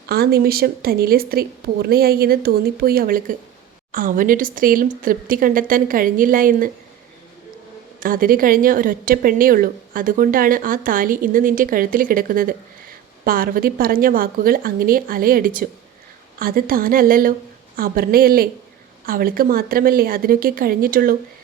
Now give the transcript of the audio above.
ആ നിമിഷം തന്നിലെ സ്ത്രീ പൂർണ്ണയായി എന്ന് തോന്നിപ്പോയി അവൾക്ക്. അവനൊരു സ്ത്രീയിലും തൃപ്തി കണ്ടെത്താൻ കഴിഞ്ഞില്ല എന്ന്. അതിന് കഴിഞ്ഞ ഒരൊറ്റ പെണ്ണേ ഉള്ളൂ. അതുകൊണ്ടാണ് ആ താലി ഇന്ന് നിന്റെ കഴുത്തിൽ കിടക്കുന്നത്. പാർവതി പറഞ്ഞ വാക്കുകൾ അങ്ങനെ അലയടിച്ചു. അത് താനല്ലല്ലോ, അപർണയല്ലേ? അവൾക്ക് മാത്രമല്ലേ അതിനൊക്കെ കഴിഞ്ഞിട്ടുള്ളൂ.